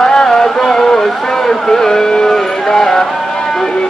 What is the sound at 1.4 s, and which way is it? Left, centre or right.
Music, centre.